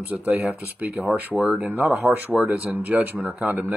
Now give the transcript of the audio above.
That they have to speak a harsh word, and not a harsh word as in judgment or condemnation.